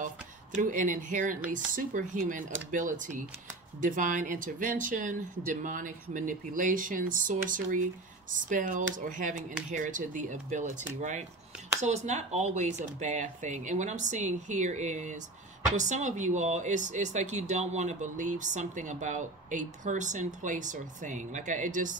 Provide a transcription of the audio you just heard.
Through an inherently superhuman ability, divine intervention, demonic manipulation, sorcery, spells, or having inherited the ability, right? So it's not always a bad thing. And what I'm seeing here is, for some of you all, it's like you don't want to believe something about a person, place, or thing. Like it just